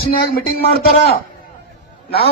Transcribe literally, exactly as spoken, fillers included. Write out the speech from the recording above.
Meeting ಮಾಡ್ತಾರ. ನಾವು.